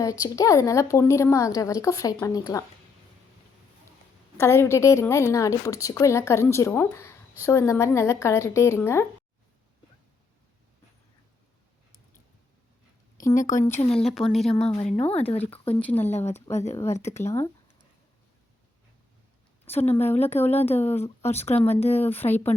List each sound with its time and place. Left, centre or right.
0.0 s a woman's voice: centre
4.4 s a woman's voice: centre
13.5 s speech: centre
15.4 s speech: left
15.8 s speech: centre
16.0 s speech: left
16.7 s a woman's voice: centre
19.8 s a woman's voice: centre
20.1 s speech: left
21.5 s a woman's voice: centre
21.8 s speech: left
22.1 s a woman's voice: centre